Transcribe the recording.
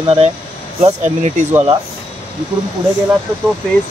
येणार आहे, प्लस ॲम्युनिटीजवाला. इकडून पुढे गेलात तर तो फेज.